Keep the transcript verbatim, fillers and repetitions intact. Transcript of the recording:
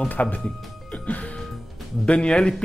Não tá bem. Daniele.